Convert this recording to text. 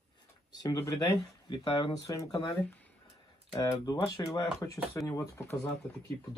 Всім добрий день, вітаю на своєму каналі. До вашої уваги хочу сьогодні от показати такий.